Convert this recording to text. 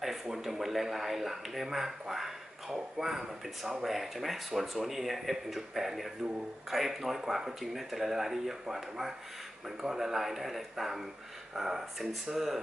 iPhone จะเหมือนละลายหลังได้มากกว่า เพราะว่ามันเป็นซอฟต์แวร์ใช่ไหมส่วน Sony เนี่ย f 1.8 เนี่ยดูค่า f น้อยกว่าก็จริงนะแต่ละลายได้เยอะกว่า แต่ว่ามันก็ละลายได้อะไรตาม เซนเซอร์